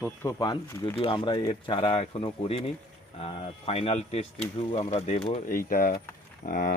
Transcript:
তথ্য পান। যদিও আমরা এর চারা এখনও করিনি, final test review আমরা দেব এইটা।